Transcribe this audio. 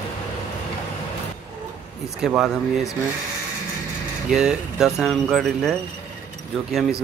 इसके बाद हम ये इसमें ये 10 mm का ड्रिल है जो कि हम इसमें।